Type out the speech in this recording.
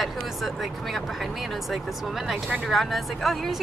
Who was like coming up behind me, and it was like this woman. I turned around and I was like, oh, here's